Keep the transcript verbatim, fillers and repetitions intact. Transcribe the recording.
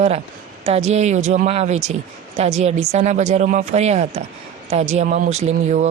દ્વારા તાજિયા યોજવામાં આવે છે. તાજિયા ડીસાના બજારોમાં ફર્યા હતા. તાજિયામાં મુસ્લિમ યુવક.